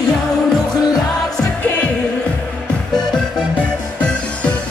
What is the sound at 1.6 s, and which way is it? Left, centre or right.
Music, left.